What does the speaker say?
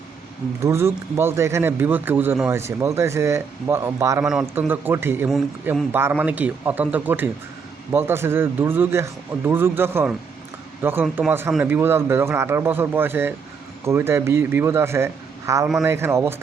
দুর্যোগ বলতে এখানে বিপদকে বোঝানো হয়েছে। বলতে হয়েছে বার মানে অত্যন্ত কঠিন এবং বার মানে কি? অত্যন্ত কঠিন। বলতেছে যে দুর্যোগ যখন তোমার সামনে বিপদ আসবে, যখন 18 বছর বয়সে কবিতায় বিপদ আসে। হাল মানে এখানে অবস্থা।